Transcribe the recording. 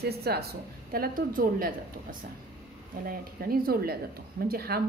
असो, त्याला तो जोडला जातो असा, याला या ठिकाणी जोडला जातो. म्हणजे हा.